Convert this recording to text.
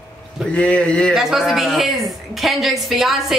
Yeah. That's supposed to be his Kendrick's fiance.